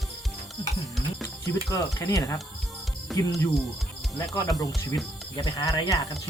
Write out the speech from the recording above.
ชีวิตก็แค่นี้แหละครับ กินอยู่และก็ดำรงชีวิต อย่าไปหาอะไรยากครับ